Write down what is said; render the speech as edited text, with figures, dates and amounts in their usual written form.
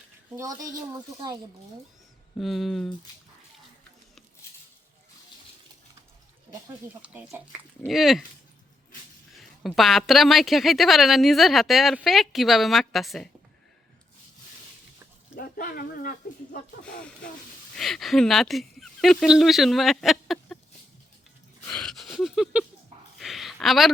যতই যে মুসু খাই যাবো। দেখো কি শক্ত গেছে। বাতরা মাইখা খাইতে পারে না নিজের হাতে, আর ফেক কিভাবে মাখতাছে। নাতি লুসুন মা আবার।